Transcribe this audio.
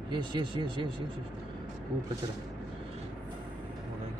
Yes. खूब कचरा.